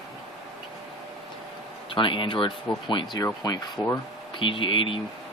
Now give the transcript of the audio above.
It's running Android 4.0.4, PG80.